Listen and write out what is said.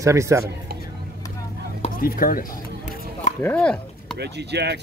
77. Steve Curtis. Yeah. Reggie Jackson.